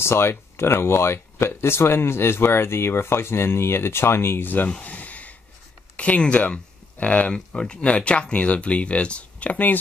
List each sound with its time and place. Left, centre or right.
0.0 s speech: left
4.6 s a sound: left
5.9 s speech: left